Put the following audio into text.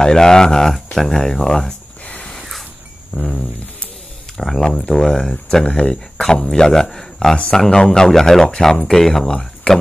啦嚇，真係好啊，啊諗唔到啊，真係琴日啊，生勾勾就喺洛杉磯係嘛？今。